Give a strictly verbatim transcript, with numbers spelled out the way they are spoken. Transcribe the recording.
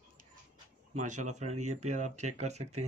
माशाल्लाह फ्रेंड, ये पेयर आप चेक कर सकते हैं।